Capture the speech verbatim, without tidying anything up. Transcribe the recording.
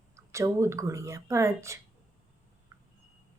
ચૌદ ગુણ્યા પાંચ.